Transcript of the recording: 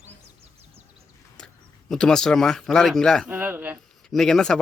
முத்து master அம்மா, நல்லா இருக்கீங்களா? நல்லா இருக்கேன். இன்றைக்கி என்ன சாப்பாடு?